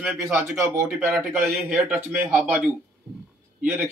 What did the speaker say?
में पीस आ चुका है, बहुत ही प्यारा आर्टिकल है ये, हेयर टच में हाफ बाजू। ये देखिए।